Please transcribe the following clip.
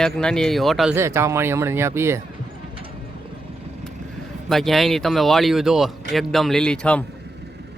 એક નાની એવી હોટલ છે, ચા પાણી હમણાં ત્યાં પીએ. બાકી અહીંની તમે વાળીયું જુઓ, એકદમ લીલી છમ.